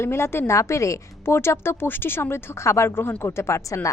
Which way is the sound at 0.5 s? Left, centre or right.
Left.